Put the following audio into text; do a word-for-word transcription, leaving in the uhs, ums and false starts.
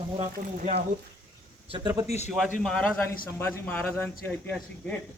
समोर आपण उभे आहोत छत्रपती शिवाजी महाराज आणि संभाजी महाराजांची ऐतिहासिक भेट.